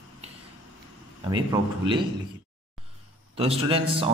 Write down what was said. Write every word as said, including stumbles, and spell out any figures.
আমি প্ৰুভড বুলি লিখি। তো ষ্টুডেণ্টছ।